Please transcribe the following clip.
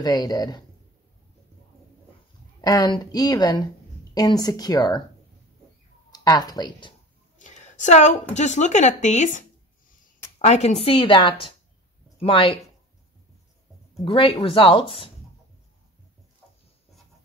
And even insecure athlete. So just looking at these, I can see that my great results.